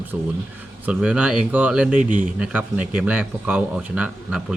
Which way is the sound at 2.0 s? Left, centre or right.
Right.